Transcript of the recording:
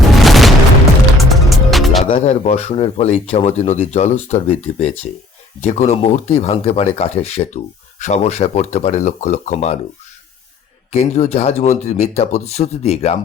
লাগাতার বর্ষণের ফলে ইচ্ছামতী নদীর জলস্তর বৃদ্ধি পেয়েছে। যে কোনো মুহূর্তেই ভাঙতে পারে কাঠের সেতু, সমস্যায় পড়তে পারে লক্ষ লক্ষ মানুষ। কেন্দ্রীয় জাহাজ মন্ত্রীর মিথ্যা প্রতিশ্রুতি দিয়ে গ্রাম।